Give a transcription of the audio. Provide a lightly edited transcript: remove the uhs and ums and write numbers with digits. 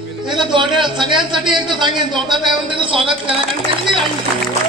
एकदा जोरदार सगळ्यांसाठी एकदा सांगेन, जोरदार टाळ्यांनी त्यांचं स्वागत करा, कारण त्यांनी ती लाईन.